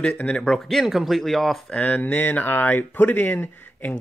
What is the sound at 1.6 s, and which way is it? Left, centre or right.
Speech, centre.